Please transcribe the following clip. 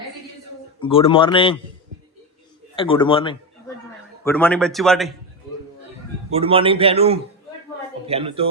Good morning, good morning, good morning Bachchu party, good morning ફેનુ. ફેનુ તો.